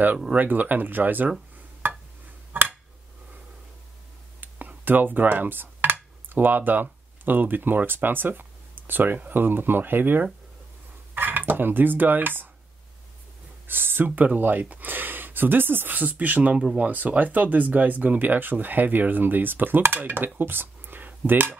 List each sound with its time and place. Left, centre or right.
0.3 s speech: right
1.8 s a sound: right
4.4 s speech: right
11.1 s dishes: right
13.7 s speech: right
20.3 s a sound: right